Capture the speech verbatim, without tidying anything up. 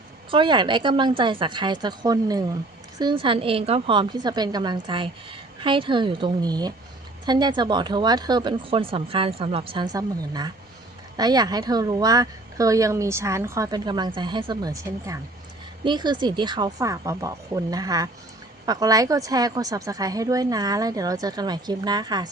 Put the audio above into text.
ก็อยากได้กำลังใจจากใครสักคนหนึ่ง ซึ่งฉันเองก็พร้อมที่จะเป็นกำลังใจให้เธออยู่ตรงนี้ ฉันอยากจะบอกเธอว่าเธอเป็นคนสำคัญสำหรับฉันเสมอนะ และอยากให้เธอรู้ว่าเธอยังมีฉันคอยเป็นกำลังใจให้เสมอเช่นกัน นี่คือสิ่งที่เขาฝากมาบอกคุณนะคะ ฝากกดไลค์ กดแชร์ กด Subscribe ให้ด้วยนะ แล้วเดี๋ยวเราเจอกันใหม่คลิปหน้าค่ะ